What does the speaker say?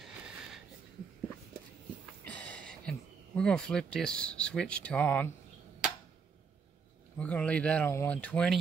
And we're going to flip this switch to on. We're going to leave that on 120.